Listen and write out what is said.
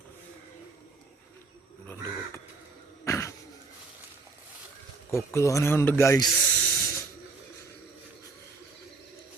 ഇവിടെ കൊക്ക്, കൊക്ക് തോനെയുണ്ട് ഗൈസ്.